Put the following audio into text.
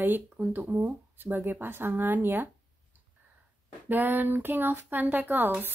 Baik untukmu sebagai pasangan ya. Dan King of Pentacles.